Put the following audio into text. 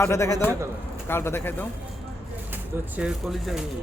কালোটা দেখাই দাও, কালোটা দেখাই দাও। এটা হচ্ছে কলিজা।